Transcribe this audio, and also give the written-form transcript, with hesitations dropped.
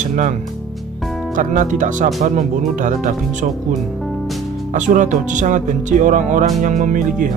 Senang karena tidak sabar membunuh darah daging Shogun. Asura Doji sangat benci orang-orang yang memiliki